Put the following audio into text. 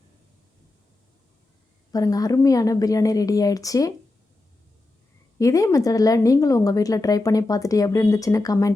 பாருங்கள், அருமையான பிரியாணி ரெடி ஆயிடுச்சு. இதே மெத்தடில் நீங்களும் உங்கள் வீட்டில் ட்ரை பண்ணி பார்த்துட்டு எப்படி இருந்துச்சுன்னு கமெண்ட்.